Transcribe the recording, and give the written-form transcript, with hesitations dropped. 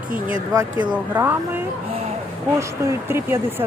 Цукіні 2 кілограми коштують 3,50.